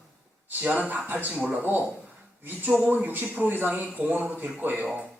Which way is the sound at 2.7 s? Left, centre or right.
Right.